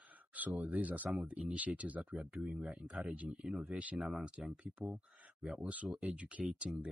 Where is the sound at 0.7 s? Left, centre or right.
Right.